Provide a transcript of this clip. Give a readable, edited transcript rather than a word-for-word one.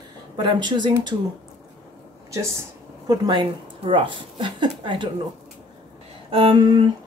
But I'm choosing to just put mine rough. I don't know.